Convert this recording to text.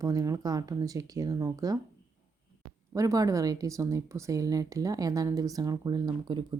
അപ്പോൾ നിങ്ങൾ കാർട്ടൊന്ന് ചെക്ക് ചെയ്ത് നോക്കുക. ഒരുപാട് വെറൈറ്റീസ് ഒന്നും ഇപ്പോൾ സെയിലിനായിട്ടില്ല. ഏതാനും ദിവസങ്ങൾക്കുള്ളിൽ നമുക്കൊരു പുതിയ